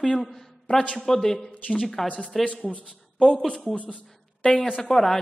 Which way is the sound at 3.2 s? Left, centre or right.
Left.